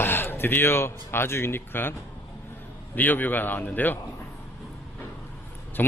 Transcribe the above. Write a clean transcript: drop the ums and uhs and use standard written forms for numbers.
드디어 아주 unique한 rear view가 나왔는데요. 정말.